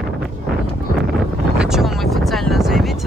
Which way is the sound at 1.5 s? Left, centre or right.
Centre.